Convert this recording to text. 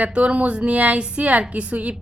তরমুজ নিয়ে আইছি আর কিছু।